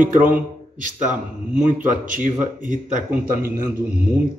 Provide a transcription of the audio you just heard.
Omicron está muito ativa e está contaminando muita.